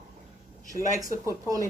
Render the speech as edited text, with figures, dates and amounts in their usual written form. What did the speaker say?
She likes to put pony.